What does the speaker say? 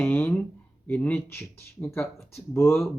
Enriched. 그러니까 뭐